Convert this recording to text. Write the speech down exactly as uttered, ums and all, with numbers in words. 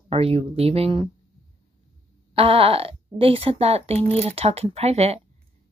Are you leaving? Uh, they said that they need to talk in private.